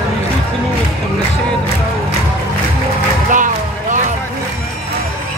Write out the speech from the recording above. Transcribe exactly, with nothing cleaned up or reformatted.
Niet goed genoeg of geblesseerd of zo? Nou, ja.